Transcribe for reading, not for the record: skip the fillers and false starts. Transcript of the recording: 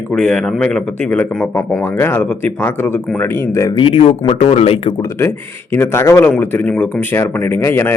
கூடிய நன்மைகளை பற்றி விளக்கமாக பார்ப்போம் வாங்க. அதை பற்றி பார்க்குறதுக்கு முன்னாடி இந்த வீடியோவுக்கு மட்டும் ஒரு லைக் கொடுத்துட்டு இந்த தகவலை உங்களுக்கு தெரிஞ்சவங்களுக்கும் ஷேர் பண்ணிவிடுங்க. ஏன்னா